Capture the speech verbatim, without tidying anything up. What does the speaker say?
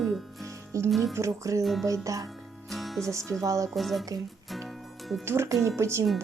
І Дніпр укрили байдак, і заспівали козаки. У Туркині потім.